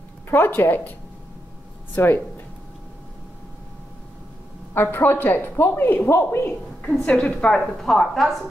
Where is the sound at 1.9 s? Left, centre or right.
Left.